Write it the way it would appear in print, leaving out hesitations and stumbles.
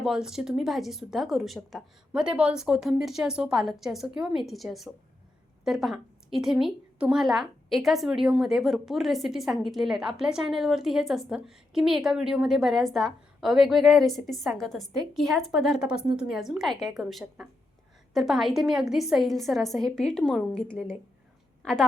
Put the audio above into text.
बॉल्सची तुम्ही भाजीसुद्धा करू शकता. मग ते बॉल्स कोथिंबीरचे असो, पालकचे असो किंवा मेथीचे असो. तर पहा, इथे मी तुम्हाला एकाच व्हिडिओमध्ये भरपूर रेसिपी सांगितलेल्या आहेत. आपल्या चॅनलवरती हेच असतं की मी एका व्हिडिओमध्ये बऱ्याचदा वेगवेगळ्या रेसिपीज सांगत असते की ह्याच पदार्थापासून तुम्ही अजून काय काय करू शकता. तर पहा, इथे मी अगदी सैलसर असं हे पीठ मळून घेतलेलं आहे. आता.